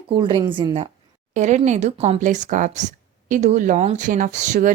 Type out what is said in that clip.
Cool ಡ್ರಿಂಕ್ಸಿಂದ. ಎರಡನೇದು complex carbs. ಇದು long chain of sugar.